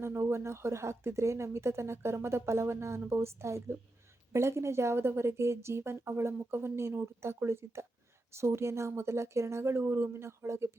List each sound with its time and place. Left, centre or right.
0.0 s speech: right